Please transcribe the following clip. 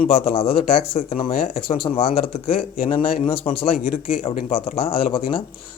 பார்த்தலாம். அதாவது டேக்ஸுக்கு நம்ம எக்ஸ்பென்ஷன் வாங்குறதுக்கு என்னென்ன இன்வெஸ்ட்மெண்ட்ஸ்லாம் இருக்குது அப்படின்னு பார்த்துடலாம். அதில் பார்த்தீங்கன்னா